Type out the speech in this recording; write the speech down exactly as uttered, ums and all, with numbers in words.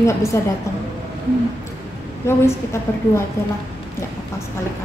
Nggak bisa datang. Hmm. Ya wis, kita berdua aja lah, nggak apa-apa sekali-kali.